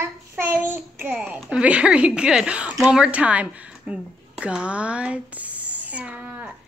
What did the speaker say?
Very good. Very good. One more time. God's.